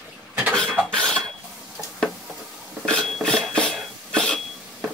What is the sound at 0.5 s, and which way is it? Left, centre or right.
Filing, centre.